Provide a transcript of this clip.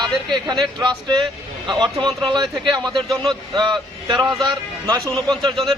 তাদেরকে এখানে ট্রাস্টে অর্থ মন্ত্রণালয় থেকে আমাদের জন্য 13,949 জনের।